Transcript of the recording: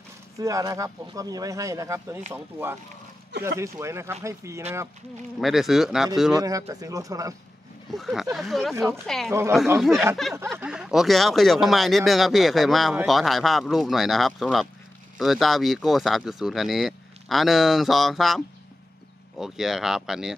เสื้อนะครับ ผมก็มีไว้ให้นะครับ ตัวนี้ 2 ตัว เสื้อสวยๆนะครับ ให้ฟรีนะครับ ไม่ได้ซื้อนะครับ ซื้อรถ นะครับแต่ซื้อรถเท่านั้น ตัวละ200,000 ตัวละ200,000 โอเคครับขยับเข้ามานิดนึงครับพี่ขยับมาผมขอถ่ายภาพรูปหน่อยนะครับสำหรับ Toyota Vigo 3.0 คันนี้หนึ่งสองสามโอเคครับคันนี้